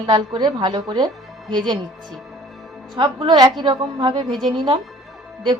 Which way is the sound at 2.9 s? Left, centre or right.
Right.